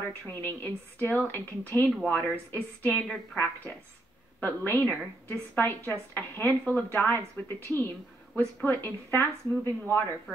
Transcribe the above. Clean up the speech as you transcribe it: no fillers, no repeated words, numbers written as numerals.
Training in still and contained waters is standard practice. But Lehner, despite just a handful of dives with the team, was put in fast-moving water for